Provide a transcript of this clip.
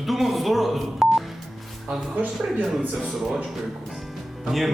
Думав, здорово. А ти хочеш передягнутися в сорочку якусь? Ні.